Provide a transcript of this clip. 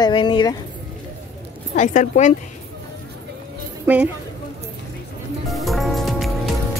De venida. Ahí está el puente. Mira.